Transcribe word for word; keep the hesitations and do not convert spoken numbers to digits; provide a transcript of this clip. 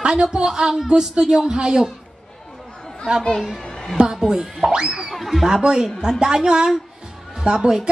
Ano po ang gusto niyong hayop? Baboy. Baboy. Baboy. Tandaan nyo ha. Baboy.